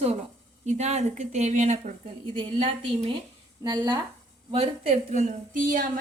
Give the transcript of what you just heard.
சோளம். இதுதான் அதுக்கு தேவையான பொருட்கள். இது எல்லாத்தையுமே நல்லா வறுத்து எடுத்துகிட்டு வந்துடணும். தீயாமல்.